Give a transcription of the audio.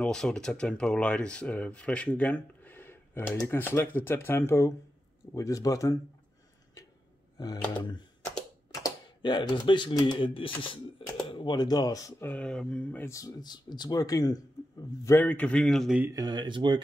Also the Taptempo light is flashing again. You can select the Taptempo with this button. Yeah, that's basically this is what it does. It's working very conveniently. It's working.